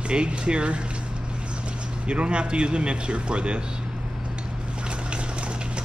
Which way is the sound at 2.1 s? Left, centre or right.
Right.